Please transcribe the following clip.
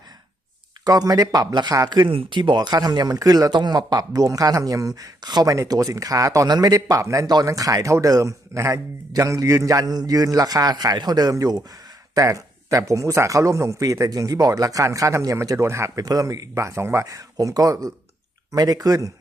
ก็ไม่ได้ปรับราคาขึ้นที่บอกค่าธรรมเนียมมันขึ้น แล้วต้องมาปรับรวมค่าธรรมเนียมเข้าไปในตัวสินค้า ตอนนั้นไม่ได้ปรับนะตอนนั้นขายเท่าเดิมนะฮะยังยืนยันยืนราคาขายเท่าเดิมอยู่ แต่ผมอุตส่าห์เข้าร่วมส่งฟรีแต่อย่างที่บอกราคาค่าธรรมเนียมมันจะโดนหักไปเพิ่มอีกบาท2บาท ผมก็ ไม่ได้ขึ้น